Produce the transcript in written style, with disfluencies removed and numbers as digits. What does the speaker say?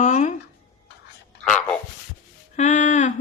56 5